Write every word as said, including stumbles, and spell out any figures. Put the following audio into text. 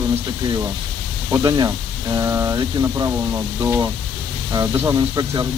Міста Києва подання, е, яке направлено до е, Державної інспекції.